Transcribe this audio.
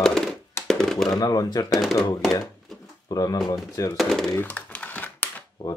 तो पुराना launcher type का हो गया, पुराना लॉन्चर उसका ग्रिप। और।